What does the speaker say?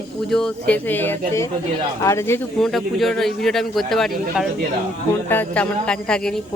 পুজো শেষ হয়ে গেছে। আর যেহেতু ফোনটা পুজোর এই ভিডিওটা আমি করতে পারিনি, কারণ ফোনটা হচ্ছে আমার কাছে থাকেনি।